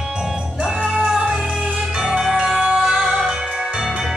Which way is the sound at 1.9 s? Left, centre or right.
Right.